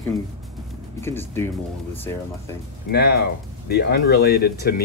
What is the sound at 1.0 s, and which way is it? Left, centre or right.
Speech, centre.